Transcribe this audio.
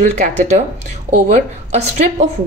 Catheter over a strip of